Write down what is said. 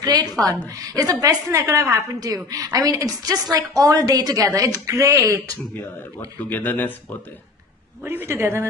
Great fun. It's the best thing that could have happened to you. I mean, it's just like all day together. It's great. Yeah, what togetherness बहुत है। What do you mean togetherness?